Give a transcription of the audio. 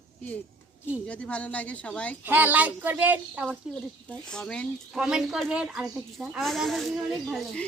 কি কি যদি ভালো লাগে সবাই হ্যাঁ, লাইক করবেন, আবার কি বলে কমেন্ট কমেন্ট করবেন, আরেকটা কি কয়? আমার রান্না অনেক ভালো।